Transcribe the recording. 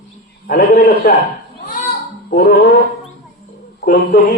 आलं का नाही लक्षात? पोरं, कोणतंही.